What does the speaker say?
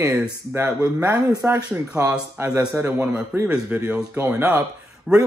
Is that with manufacturing costs, as I said in one of my previous videos, going up, we're